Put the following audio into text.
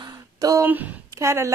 तो खैर अल्लाह।